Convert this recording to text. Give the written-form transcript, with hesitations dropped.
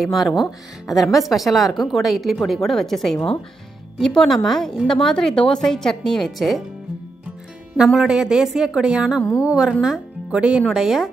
பரிமாறுவோம். அது ரொம்ப ஸ்பெஷலாக இருக்கும். கூட இட்லி பொடி கூட வச்சு செய்வோம். இப்போ நம்ம இந்த மாதிரி தோசை சட்னி வச்சு நம்மளுடைய தேசிய கொடியான மூவர்ண கொடியினுடைய